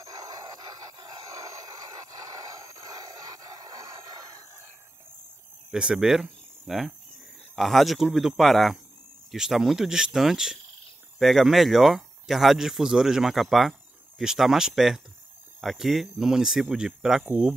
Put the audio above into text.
Perceberam? Né? A Rádio Clube do Pará, que está muito distante, pega melhor que a Rádio Difusora de Macapá, que está mais perto, aqui no município de Pracuúba.